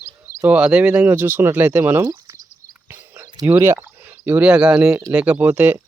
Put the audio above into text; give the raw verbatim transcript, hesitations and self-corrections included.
So అదేవిధంగా చూసుకున్నట్లయితే మనం యూరియా యూరియా కానీ లేకపోతే.